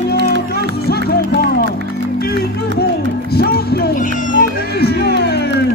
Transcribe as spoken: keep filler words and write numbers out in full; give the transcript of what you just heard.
De ce combat et nouveau champion onégien.